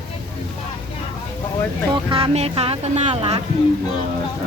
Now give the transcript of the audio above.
พ่อค้าแม่ค้าก็น่ารัก ที่ว่า